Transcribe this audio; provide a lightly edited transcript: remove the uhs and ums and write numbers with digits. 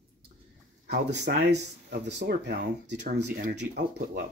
How the size of the solar panel determines the energy output level.